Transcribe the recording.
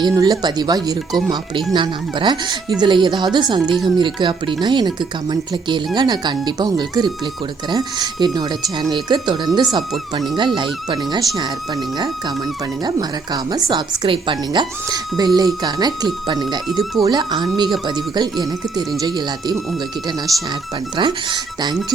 பயனுள்ள பதிவாக இருக்கும் அப்படின்னு நான் நம்புகிறேன். இதில் ஏதாவது சந்தேகம் இருக்குது அப்படின்னா எனக்கு கமெண்ட்டில் கேளுங்க. நான் கண்டிப்பாக உங்களுக்கு ரிப்ளை கொடுக்குறேன். என்னோடய சேனலுக்கு தொடர்ந்து சப்போர்ட் பண்ணுங்கள், லைக் பண்ணுங்கள், ஷேர் பண்ணுங்கள், கமெண்ட் பண்ணுங்கள், மறக்காமல் சப்ஸ்கிரைப் பண்ணுங்கள், பெல் ஐக்கானை கிளிக் பண்ணுங்கள். இது போல் ஆன்மீக பதிவுகள் எனக்கு தெரிஞ்ச எல்லாத்தையும் உங்ககிட்ட நான் ஷேர் பண்ணுறேன். Thank you.